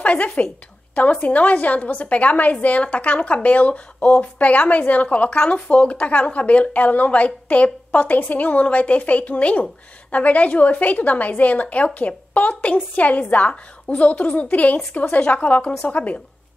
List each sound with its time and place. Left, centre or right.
0.0 s a woman's voice: left